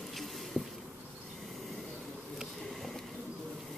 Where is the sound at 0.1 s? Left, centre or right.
Centre.